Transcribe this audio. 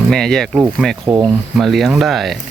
แม่แยกลูกแม่โครงมาเลี้ยงได้